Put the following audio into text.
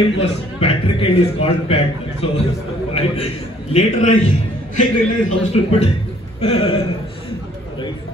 Was Patrick and is called Pat. So later I realized how stupid. Right.